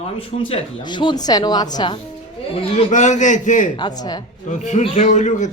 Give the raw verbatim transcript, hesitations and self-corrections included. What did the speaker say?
আমি শুনছি আর কি, আমি শুনছেন, ও আচ্ছা। উনি তো বেড়াতে যাইছে। আচ্ছা। তো শুনছে ওই লোকে।